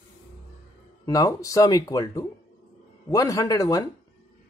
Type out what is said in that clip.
Now sum equal to 101.